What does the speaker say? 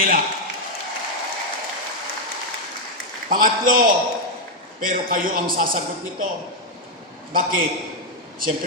Manila. Pangatlo, pero kayo ang sasagot nito. Bakit? Siyempre,